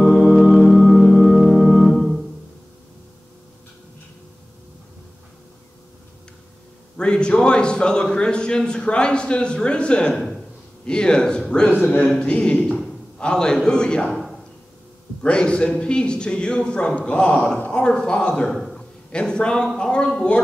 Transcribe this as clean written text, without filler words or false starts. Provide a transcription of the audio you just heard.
Rejoice, fellow Christians, Christ is risen. He is risen indeed. Hallelujah. Grace and peace to you from God, our Father, and from our Lord.